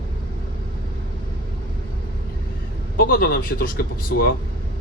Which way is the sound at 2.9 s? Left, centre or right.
Left.